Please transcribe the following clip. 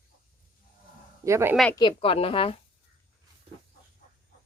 เดี๋ยวแม่เก็บก่อนนะคะ